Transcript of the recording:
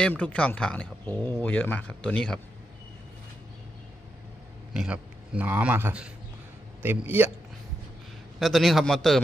มทุกช่องทางเลยครับโอ้เยอะมากครับตัวนี้ครับ นี่ครับหนามากครับ เต็มเอี้ย แล้วตัวนี้ครับมอเตอร์